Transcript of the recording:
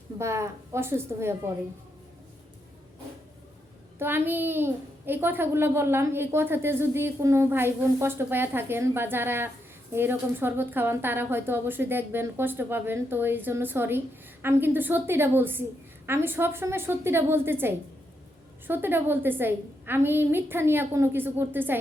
বা অসুস্থ হয়ে পড়ে। তো আমি এই কথাগুলো বললাম, এই কথাতে যদি কোনো ভাই বোন কষ্ট পায়া থাকেন বা যারা এরকম শরবত খাওয়ান তারা হয়তো অবশ্যই দেখবেন কষ্ট পাবেন, তো এই জন্য সরি। আমি কিন্তু সত্যিটা বলছি, আমি সবসময় সত্যিটা বলতে চাই, সত্যিটা বলতে চাই, আমি মিথ্যা নিয়ে কোনো কিছু করতে চাই।